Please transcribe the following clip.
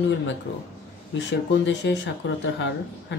Macro. বিশ্বের কোন দেশে সাক্ষরতার হার?